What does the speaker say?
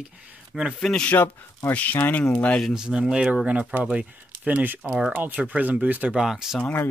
We're going to finish up our Shining Legends, and then later we're going to probably finish our Ultra Prism Booster Box. So I'm going to